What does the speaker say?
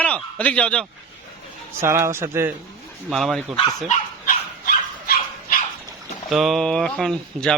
কেন ওদিক যাও যাও। সারা ওর সাথে মারামারি করতেছে। তো এখন যাবে।